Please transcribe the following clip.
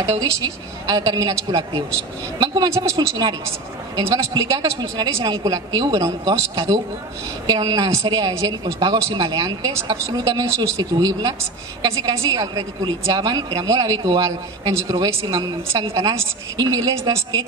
Permeteu dir així, a determinats col·lectius. Van començar pels funcionaris i ens van explicar que els funcionaris eren un col·lectiu, era un cos caduc, que era una sèrie de gent, doncs, vagos i maleantes, absolutament substituïbles, quasi, quasi els ridiculitzaven, era molt habitual que ens ho trobéssim amb centenars i milers d'esquetx.